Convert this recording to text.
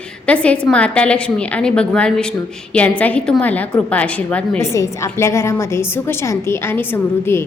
तसेच माता लक्ष्मी आणि भगवान विष्णू यांचाही तुम्हाला कृपा आशीर्वाद मिळेल. तसेच आपल्या घरामध्ये सुख, शांती आणि समृद्धी येईल.